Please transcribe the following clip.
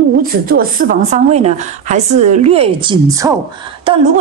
5尺做四房三卫呢，还是略紧凑。但如果